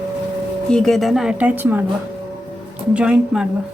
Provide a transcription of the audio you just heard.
ಈಗ ಇದನ್ನು ಅಟ್ಯಾಚ್ ಮಾಡುವ, ಜಾಯಿಂಟ್ ಮಾಡುವ.